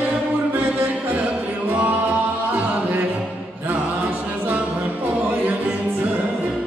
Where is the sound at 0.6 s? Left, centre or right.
Right.